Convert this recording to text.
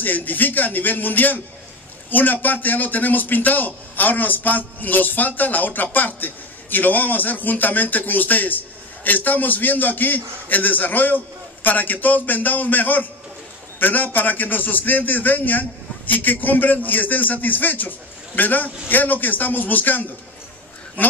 Identifica a nivel mundial. Una parte ya lo tenemos pintado, ahora nos falta la otra parte y lo vamos a hacer juntamente con ustedes. Estamos viendo aquí el desarrollo para que todos vendamos mejor, ¿verdad? Para que nuestros clientes vengan y que compren y estén satisfechos, ¿verdad? Es lo que estamos buscando. ¿No?